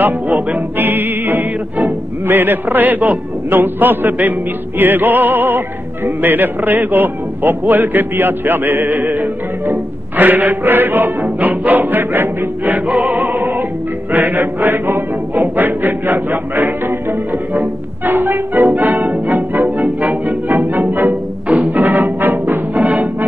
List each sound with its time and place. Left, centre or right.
0.0 s music: right
4.7 s speech: right
11.2 s music: right